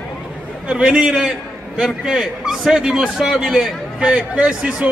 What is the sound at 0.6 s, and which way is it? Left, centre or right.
A man's voice, centre.